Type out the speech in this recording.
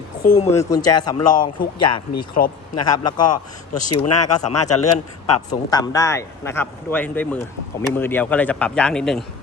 คู่มือกุญแจสำรองทุกอย่างมีครบนะครับ แล้วก็ตัวชิวหน้าก็สามารถจะเลื่อนปรับสูงต่ำได้นะครับ ด้วยมือ ผมมีมือเดียวก็เลยจะปรับยากนิดนึง